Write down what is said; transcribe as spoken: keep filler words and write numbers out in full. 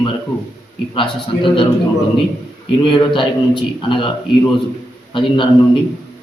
వరకు ఈ ప్రాసెస్ అంతా జరుగుతూ ఉంటుంది. ఇరవై ఏడో తారీఖు నుంచి, అనగా ఈరోజు పదిన్నర నుండి.